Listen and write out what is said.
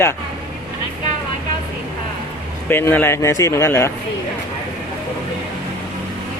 อันนั้น990ค่ะ เป็นอะไรแนนซี่เหมือนกันเหรอ